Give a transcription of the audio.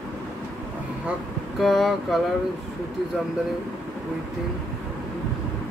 হাক্কা colour সুতি Jamdani within.